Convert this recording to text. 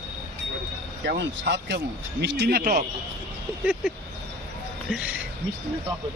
কেমন স্বাদ, কেমন মিষ্টি না টক? মিষ্টি না টক?